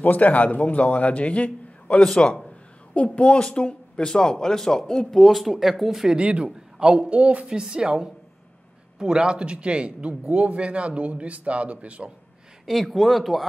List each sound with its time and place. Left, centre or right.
0.0 s a man's voice: left; by 5.2 s centre
5.2 s speech: centre
6.1 s a man's voice: right
12.6 s speech: centre